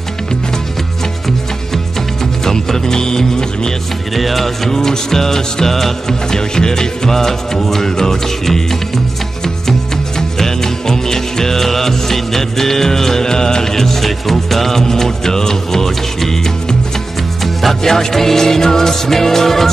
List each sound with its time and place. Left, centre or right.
2.4 s music: centre
4.1 s music: centre
17.6 s music: centre